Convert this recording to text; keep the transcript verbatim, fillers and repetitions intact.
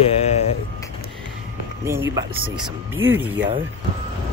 Then you about to see some beauty, yo.